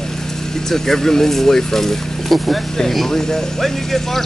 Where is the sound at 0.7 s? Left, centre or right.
Centre.